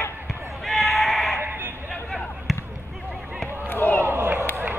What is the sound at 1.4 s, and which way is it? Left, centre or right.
Sheep, right.